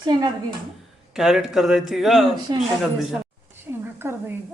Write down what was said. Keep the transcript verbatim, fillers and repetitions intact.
ಶೇಂಗಾದ ಬೀಜ. ಕ್ಯಾರೆಟ್ ಕರ್ದೈತಿ, ಈಗ ಶೇಂಗಾದ ಬೀಜ. ಶೇಂಗಾ ಕರ್ದು ಈಗ.